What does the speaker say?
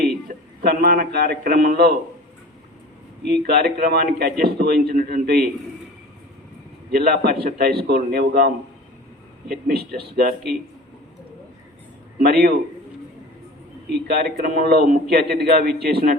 సన్మాన కార్యక్రమంలో ఈ కార్యక్రమానికి అధ్యక్షత వహించినటువంటి జిల్లా పరిషత్ high school Nivagam head mistress గారికి మరియు ఈ కార్యక్రమంలో ముఖ్య అతిథిగా విచ్చేసిన.